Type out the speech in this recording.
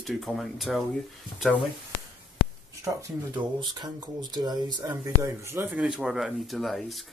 Do comment and tell me. Obstructing the doors can cause delays and be dangerous. I don't think I need to worry about any delays.